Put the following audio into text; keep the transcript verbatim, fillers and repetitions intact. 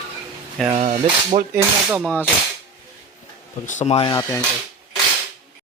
Kaya let's bolt in na to mga sir. Pagsamahin natin ito.